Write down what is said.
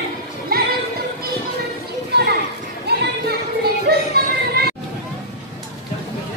Lalan tukki' massikola, belanna ullendui.